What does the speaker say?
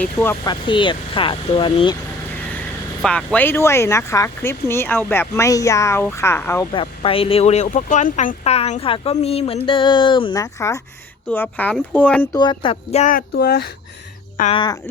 ทั่วประเทศค่ะตัวนี้ ฝากไว้ด้วยนะคะ คลิปนี้เอาแบบไม่ยาวค่ะ เอาแบบไปเร็วๆ อุปกรณ์ต่างๆค่ะ ก็มีเหมือนเดิมนะคะ ตัวผานพวนตัวตัดหญ้าตัว